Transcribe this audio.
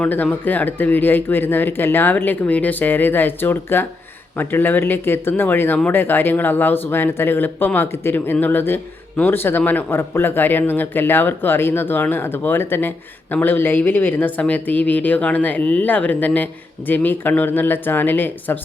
അതുകൊണ്ട് നമുക്ക് അടുത്ത വീഡിയോയ്ക്ക് വരുന്നവർക്ക് എല്ലാവരിലേക്കും വീഡിയോ ഷെയർ ചെയ്ത് അയച്ചു കൊടുക്കുക. മറ്റുള്ളവരിലേക്ക് എത്തുന്ന വഴി നമ്മുടെ കാര്യങ്ങൾ അള്ളാഹു സുബ്ഹാനഹു വ തആല എളുപ്പമാക്കി തരും എന്നുള്ളത് 100% ഉറപ്പുള്ള കാര്യമാണ്. നിങ്ങൾക്ക് എല്ലാവർക്കും അറിയുന്നതുമാണ്. അതുപോലെ തന്നെ നമ്മൾ ലൈവിൽ വരുന്ന സമയത്ത് ഈ വീഡിയോ കാണുന്ന എല്ലാവരും തന്നെ ജെമി കണ്ണൂർ എന്നുള്ള ചാനൽ.